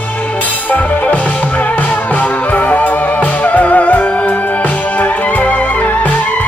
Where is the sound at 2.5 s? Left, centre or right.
Left.